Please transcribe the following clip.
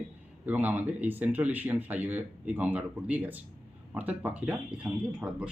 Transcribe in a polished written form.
এবং আমাদের এই central Asian flyway এই গঙ্গার ওপর দিয়ে গেছে, অর্থাৎ পাখিরা এখান দিয়ে ভারতবর্ষ।